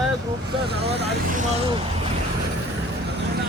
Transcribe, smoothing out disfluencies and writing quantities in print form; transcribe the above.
ग्रुपचा सर्वात आळशी माणूस. सगळ्यांना.